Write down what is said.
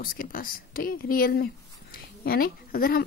उसके पास, ठीक है, रियल में। यानी अगर हम